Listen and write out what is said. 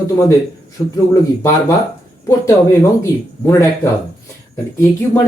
তোমাদের সূত্রগুলো কি বারবার পড়তে হবে এবং কি মনে রাখতে হবে। তাহলে এ কিউব মানে।